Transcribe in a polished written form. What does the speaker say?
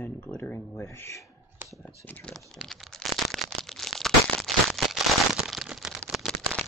And Glittering Wish. So that's interesting.